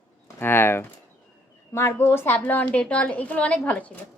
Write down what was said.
হ্যাঁ। Margo, Savlon, Dettol এগুলো অনেক ভালো ছিল।